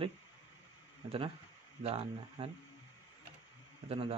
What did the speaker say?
මෙතන දාන්න. හරි. මෙතන.